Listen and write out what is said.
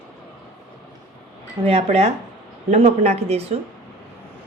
હવે આપણે આ નમક નાખી દઈશું.